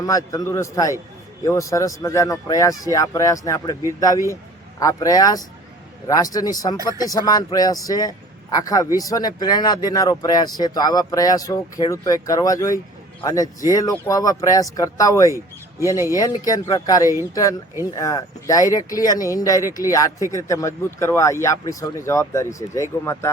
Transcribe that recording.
સમાજ તંદુરસ્ત થાય એવો સરસ મજાનો પ્રયાસ છે. આ પ્રયાસને આપણે બિરદાવી. આ પ્રયાસ રાષ્ટ્રની સંપત્તિ સમાન પ્રયાસ છે, આખા વિશ્વને પ્રેરણા દેનારો પ્રયાસ છે. તો આવા પ્રયાસો ખેડૂતોએ કરવા જોઈએ અને જે લોકો આવા પ્રયાસ કરતા હોય એને એન can પ્રકારે ડાયરેક્ટલી અને ઇનડાયરેક્ટલી આર્થિક રીતે મજબૂત કરવા એ આપણી સૌની જવાબદારી છે. જય ગો માતા.